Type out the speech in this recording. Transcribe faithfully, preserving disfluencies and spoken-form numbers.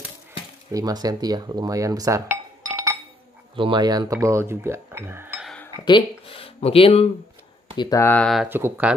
lima sentimeter ya, lumayan besar, lumayan tebal juga. Nah, oke, mungkin kita cukupkan.